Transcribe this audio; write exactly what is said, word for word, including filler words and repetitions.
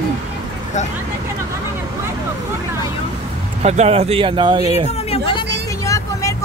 Antes que nos ganen el puesto, corra yo. Hasta la tía andaba ella. Como mi abuela me enseñó a comer.